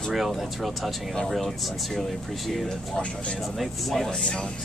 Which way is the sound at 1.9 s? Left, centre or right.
Centre.